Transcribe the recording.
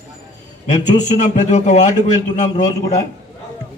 మేము చూస్తున్నాం, ప్రతి ఒక్క వార్డుకు వెళ్తున్నాం రోజు కూడా.